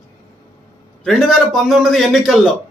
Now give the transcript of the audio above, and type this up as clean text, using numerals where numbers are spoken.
2019 ఎన్నికల్లో